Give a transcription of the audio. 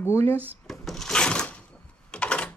Agulhas.